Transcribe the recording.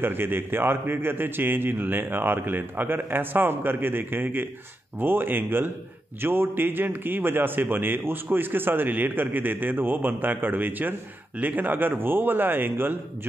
करके देखते हैं, आर्क रेट कहते हैं change in arc length. अगर ऐसा हम करके देखें कि वो एंगल जो टेंजेंट की वजह से बने उसको इसके साथ रिलेट करके देते हैं तो वो बनता है कर्वेचर। लेकिन अगर वो वाला एंगल जो